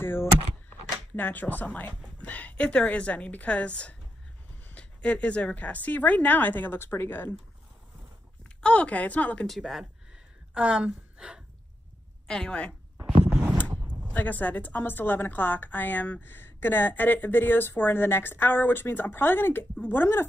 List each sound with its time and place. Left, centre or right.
0.0 s a sound: left
1.1 s a woman's voice: left
8.5 s a woman's voice: centre
9.6 s a woman's voice: centre
12.3 s a woman's voice: centre
14.1 s a woman's voice: left